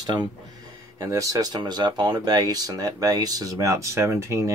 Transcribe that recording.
And this system is up on a base, and that base is about 17